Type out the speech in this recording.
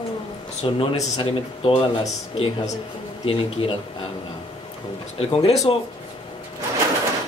So, no necesariamente todas las quejas tienen que ir al Congreso. El Congreso.